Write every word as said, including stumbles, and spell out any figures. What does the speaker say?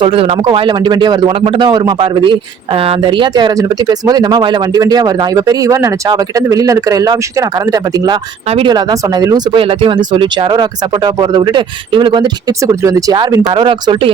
சொல்றது நமக்கும் வாயில வண்டி வண்டியா வருது, உனக்கு மட்டும் தான் வருமா பார்வதி? அந்த ரியா தியாகராஜனை பத்தி பேசும்போது இந்த மாதிரி வாயில வண்டி வண்டியா வருதான். இவ பெரிய இவன் நினைச்சா அவகிட்ட இருந்து வெளியில இருக்கிற எல்லா விஷயத்தையும் நான் கறந்துட்டேன் பாத்தீங்களா? நான் வீடியோல தான் சொன்னேன். இது லூசு போய் எல்லாத்தையும் வந்து சொல்லிச்சு. அரோராக்கு சப்போர்ட்டா போறதை விட்டுட்டு இவளுக்கு வந்து டிப்ஸ் கொடுத்துட்டு வந்துச்சு. யார் வின் அரோராக்கு சொல்லிட்டு.